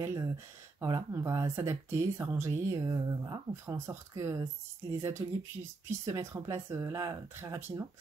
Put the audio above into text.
Voilà, on va s'adapter, s'arranger, voilà, on fera en sorte que les ateliers puissent se mettre en place là très rapidement.